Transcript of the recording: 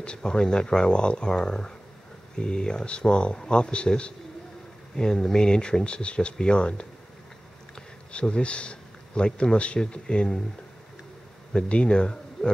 Behind that drywall are the small offices, and the main entrance is just beyond. So this, like the masjid in Medina,